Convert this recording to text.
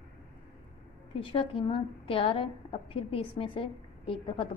Fish का कीमा तैयार है। अब फिर भी इसमें से एक दफ़ा।